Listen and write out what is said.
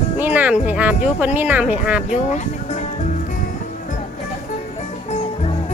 มีน้ำให้อาบอยู่เพิ่นมีน้ำให้อาบอยู่